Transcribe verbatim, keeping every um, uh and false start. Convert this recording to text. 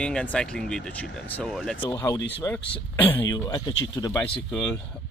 And cycling with the children. So let's show how this works. You attach it to the bicycle.